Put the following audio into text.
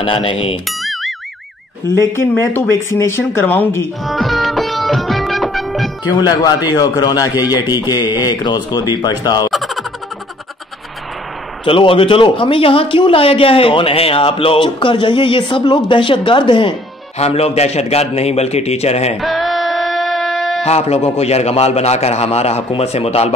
नहीं। लेकिन मैं तो वैक्सीनेशन करवाऊंगी। क्यों लगवाती हो कोरोना के ये टीके, एक रोज खुद ही पछताओ। चलो आगे चलो। हमें यहाँ क्यों लाया गया है? कौन हैं आप लोग? चुप कर जाइए, ये सब लोग दहशतगर्द हैं। हम लोग दहशतगर्द नहीं बल्कि टीचर हैं। आप लोगों को यरगमाल बनाकर हमारा हुकूमत से मुतालबा।